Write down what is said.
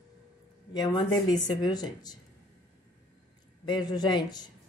E é uma delícia, viu, gente? Beijo, gente.